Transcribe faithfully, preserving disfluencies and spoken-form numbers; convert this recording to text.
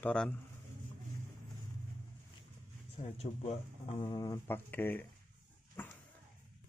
Kotoran. Saya coba eh, pakai.